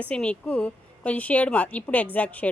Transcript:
మీకు కొంచెం షేడ్ ఇప్పుడు ఎగ్జాక్ట్ షేడ్.